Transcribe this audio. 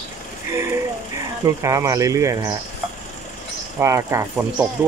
ลูกค้ามาเรื่อยๆนะฮะ ว่าอากาศฝนตกด้วย